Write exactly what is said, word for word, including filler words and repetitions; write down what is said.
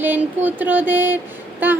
পুত্রদের।